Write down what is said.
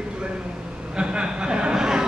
Picturean yung.